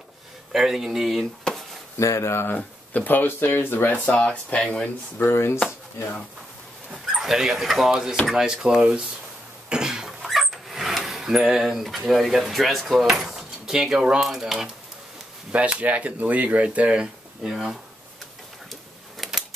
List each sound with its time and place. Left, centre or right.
0.5 s speech: centre
2.0 s speech: left
2.5 s speech: left
5.2 s speech: left
7.2 s speech: centre
9.7 s cough: centre
10.2 s a sound: centre
12.1 s speech: centre
14.2 s speech: centre
15.5 s speech: right
18.7 s a sound: centre